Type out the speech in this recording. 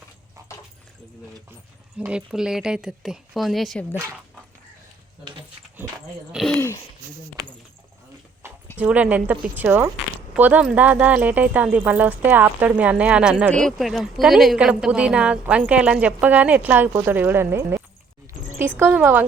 ఇప్పుడు లేట్ అవుతుంది, ఫోన్ చేసి చెప్దాం. చూడండి ఎంత పిచ్చో. పోదాం దా దా, లేట్ అవుతుంది, మళ్ళీ వస్తే ఆపుతాడు మీ అన్నయ్య అని అన్నాడు. కానీ ఇక్కడ పుదీనా వంకాయలు అని చెప్పగానే ఎట్లా ఆగిపోతాడు చూడండి. తీసుకోదు మా.